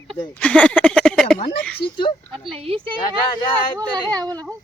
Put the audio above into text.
દે. એટલે મને જ સીધું. એટલે ઈ છે જા, જા, જા, ઓલા હે, ઓલા હું.